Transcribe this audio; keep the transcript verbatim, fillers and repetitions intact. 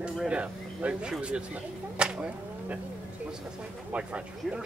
Yeah, I shoot with you at Smith. Oh, yeah? Yeah. What's that? Mike French.